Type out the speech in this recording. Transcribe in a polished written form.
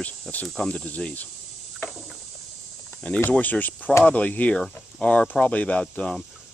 Have succumbed to disease. And these oysters probably here are probably about